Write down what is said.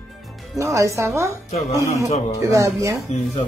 Non, ay, ça va? Ça va, non, ça va. Tu vas bien? Oui, ça va.